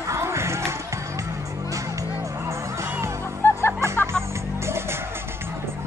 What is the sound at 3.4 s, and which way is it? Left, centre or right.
Music, left.